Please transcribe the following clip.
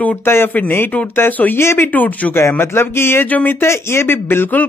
टूटता है या फिर नहीं टूटता है। सो ये भी टूट चुका है, मतलब कि ये जो मिथ है ये भी बिल्कुल